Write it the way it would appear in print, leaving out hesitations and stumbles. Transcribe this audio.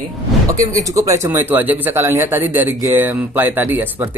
Oke, mungkin cukup lah, cuma itu aja. Bisa kalian lihat tadi dari gameplay tadi ya, seperti